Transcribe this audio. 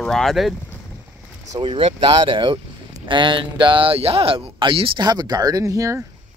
Rotted. So we ripped that out. And yeah, I used to have a garden here.